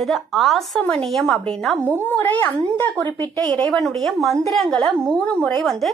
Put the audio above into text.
ஆசமணியம் அப்படின்னா மும்முறை அந்த குறிப்பிட்ட இறைவனுடைய மந்திரங்களை 3 முறை வந்து